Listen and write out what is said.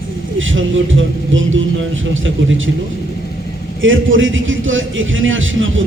সংগঠন বন্ধু উন্নয়ন সংস্থা করেছিল। এর পরিধি কিন্তু এখানে আর সীমাবদ্ধ।